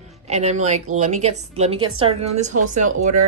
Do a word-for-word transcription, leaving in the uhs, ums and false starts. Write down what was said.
And I'm like, let me get, let me get started on this wholesale order.